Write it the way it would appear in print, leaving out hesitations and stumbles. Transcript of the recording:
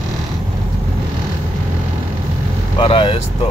Para esto.